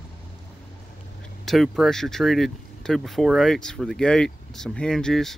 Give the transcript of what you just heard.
Two pressure treated 2x4 8s for the gate, some hinges.